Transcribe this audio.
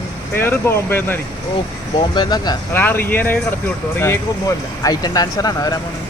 പേര് ബോംബെ എന്നായിരിക്കും. ഓ, ബോംബെ എന്നൊക്കെ. ആ റിയേനെ കടത്തി വിട്ടു. റിയക്ക് ഒന്നുമല്ല. ഐറ്റം ഡാൻസറാണോ വരാൻ പോണത്?